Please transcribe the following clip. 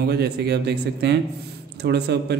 होगा। जैसे कि आप देख सकते हैं थोड़ा सा ऊपर।